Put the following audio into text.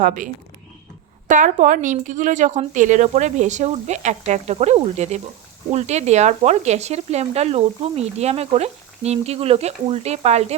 হবে। তারপর নিমকিগুলো যখন তেলের ওপরে ভেসে উঠবে একটা একটা করে উল্টে দেব। উল্টে দেওয়ার পর গ্যাসের ফ্লেমটা লো টু মিডিয়ামে করে নিমকিগুলোকে উল্টে পাল্টে।